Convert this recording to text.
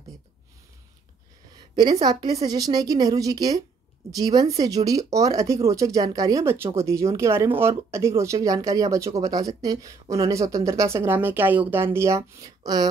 हैं। पेरेंट्स, आपके लिए सजेशन है कि नेहरू जी के जीवन से जुड़ी और अधिक रोचक जानकारियाँ बच्चों को दीजिए। उनके बारे में और अधिक रोचक जानकारियाँ बच्चों को बता सकते हैं। उन्होंने स्वतंत्रता संग्राम में क्या योगदान दिया,